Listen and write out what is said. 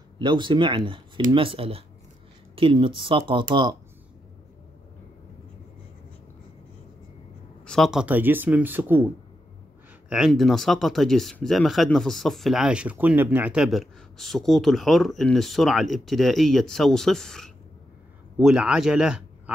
لو سمعنا في المسألة كلمة سقط، سقط جسم سكون، عندنا سقط جسم زي ما خدنا في الصف العاشر، كنا بنعتبر السقوط الحر إن السرعة الابتدائية تساوي صفر والعجلة.